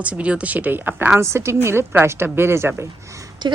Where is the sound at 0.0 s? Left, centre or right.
Right.